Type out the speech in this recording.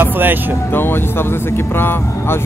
A flecha. Então a gente tá fazendo isso aqui pra ajudar.